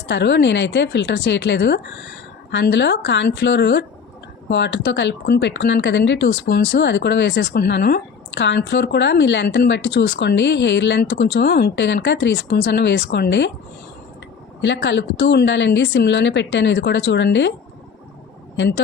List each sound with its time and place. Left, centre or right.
0.1 s speech: left
14.6 s speech: left
18.5 s speech: left